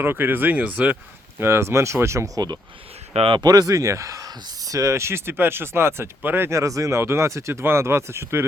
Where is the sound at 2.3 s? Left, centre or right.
Right.